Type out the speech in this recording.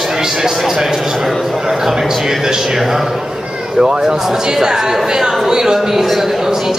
360 titles are coming to you this year, huh? 有啊，要我们接下来非常无与伦比这个游戏。